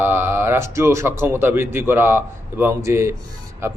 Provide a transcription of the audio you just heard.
রাষ্ট্রীয় সক্ষমতা বৃদ্ধি করা এবং যে।